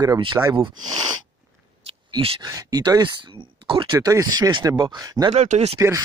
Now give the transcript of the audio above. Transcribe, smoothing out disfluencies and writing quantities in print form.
Robić live'ów. I to jest, kurczę, to jest śmieszne, bo nadal to jest pierwszy.